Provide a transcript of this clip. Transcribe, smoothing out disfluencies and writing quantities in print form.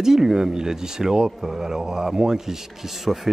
Dit lui-même, il a dit c'est l'Europe. Alors à moins qu'il se soit fait.